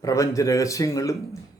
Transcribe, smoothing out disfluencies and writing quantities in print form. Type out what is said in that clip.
പ്രപഞ്ച രഹസ്യങ്ങളും.